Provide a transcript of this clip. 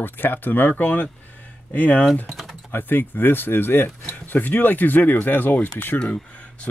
With Captain America on it. And I think this is it. So if you do like these videos, as always, be sure to